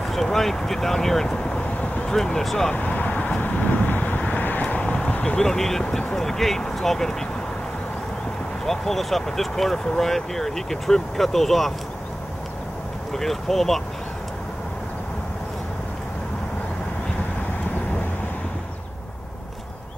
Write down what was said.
So Ryan can get down here and trim this up, because we don't need it in front of the gate. It's all going to be. So I'll pull this up at this corner for Ryan here, and he can cut those off. We can just pull them up.